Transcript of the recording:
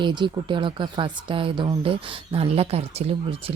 KG കുട്ടികളൊക്കെ first ആയതുകൊണ്ട് നല്ല കരച്ചിലും പിഴിച്ചിലും.